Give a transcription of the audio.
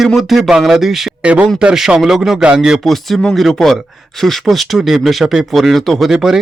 এর মধ্যে বাংলাদেশ এবং তার সংলগ্ন গাঙ্গেয় পশ্চিমবঙ্গের উপর সুস্পষ্ট নিম্নচাপে পরিণত হতে পারে।